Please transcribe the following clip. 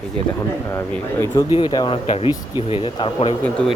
এই যে দেখুন, আমি যদিও এটা অনেকটা রিস্কি হয়ে যায়, তারপরেও কিন্তু।